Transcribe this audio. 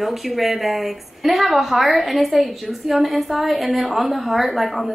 No cute red bags. And they have a heart and it say juicy on the inside, and then on the heart, like on the